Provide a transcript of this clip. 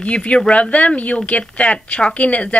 If you rub them, you'll get that chalkiness.